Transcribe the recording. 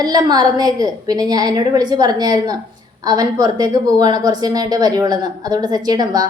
എല്ലാം മറന്നേക്ക്. പിന്നെ ഞാൻ എന്നോട് വിളിച്ച് പറഞ്ഞായിരുന്നു അവൻ പുറത്തേക്ക് പോവുകയാണ്, കുറച്ചും കഴിഞ്ഞിട്ടേ വരുവുള്ളെന്ന്. അതുകൊണ്ട് സച്ചിയേട്ടൻ വാ.